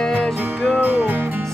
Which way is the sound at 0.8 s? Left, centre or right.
Right.